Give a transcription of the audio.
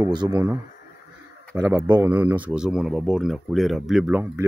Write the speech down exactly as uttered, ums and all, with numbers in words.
Bozomona, voilà, baborne oyo nyonso bozomona, baborne ya couleur ya bleu blanc, bleu.